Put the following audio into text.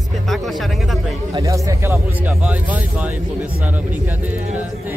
Espetáculo A Charanga da Tramp. Aliás, tem aquela música Vai, Vai, Vai, começar a brincadeira.